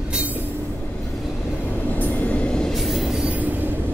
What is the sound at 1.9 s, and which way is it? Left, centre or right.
Train, left.